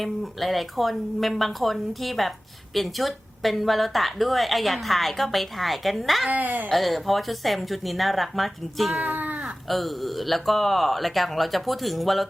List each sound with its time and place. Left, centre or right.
0.0 s a woman's voice: centre
6.3 s speech: right
6.7 s a woman's voice: centre
9.0 s caw: right
9.6 s a woman's voice: centre